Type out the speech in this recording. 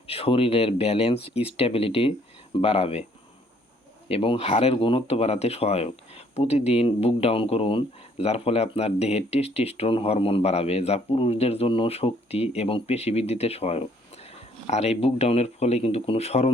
শরীরের balance, stability বাড়াবে এবং হাড়ের ঘনত্ব বাড়াতে সহায়ক। প্রতিদিন বুক ডাউন করুন, যার ফলে আপনার দেহের টেস্টোস্টেরন হরমোন বাড়াবে, যা পুরুষদের জন্য শক্তি এবং পেশি বৃদ্ধিতে সহায়ক। আর এই বুক ডাউনের ফলে কিন্তু কোনো।